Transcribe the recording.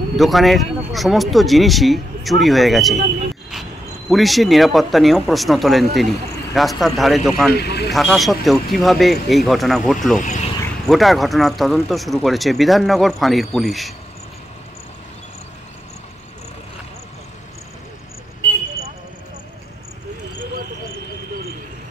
দোকানের সমস্ত জিনিসই চুরি হয়ে গেছে। পুলিশের নিরাপত্তা নিয়েও প্রশ্ন তোলেন তিনি। রাস্তার ধারে দোকান থাকা সত্ত্বেও কিভাবে এই ঘটনা ঘটল? গোটা ঘটনার তদন্ত শুরু করেছে বিধাননগর ফাঁড়ির পুলিশ।